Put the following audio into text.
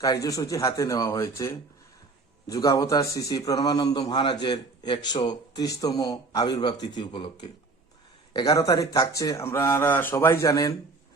কার্যসূচি হাতে নেওয়া হয়েছে যুগাবতার শ্রী শ্রী প্রণবানন্দ মহারাজের 130তম আবির্ভাব তিথি উপলক্ষে। 11 তারিখ থাকছে, আপনারা সবাই জানেন।